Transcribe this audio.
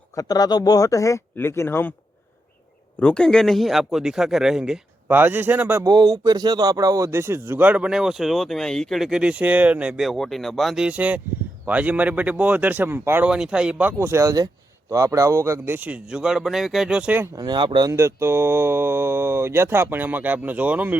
ખતરા તો બહુત હે, લેકિન હમ રૂકેંગે નહીં, આપકો દિખા કે રહેંગે. ભાજી છે ને ભાઈ બહુ ઉપર છે, તો આપણે આવો દેશી જુગાડ બનાવ્યો છે. જો તમે અહીં ઈકડ કરી છે ને બે હોટીને બાંધી છે. ભાજી મારી બેટી બહુ વધારે છે, પણ પાડવાની થાય એ બાકું છે આજે. તો આપણે આવો કંઈક દેશી જુગાડ બનાવી કાઢ્યો છે અને આપણે અંદર તો જથા પણ એમાં કાંઈ આપણે જોવા ન મળ્યું.